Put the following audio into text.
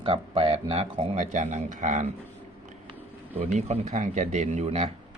กับ 8 นะของอาจารย์อังคาร ตัวนี้ค่อนข้างจะเด่นอยู่นะ